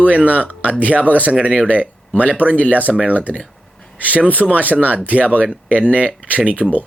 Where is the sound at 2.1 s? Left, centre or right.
Left.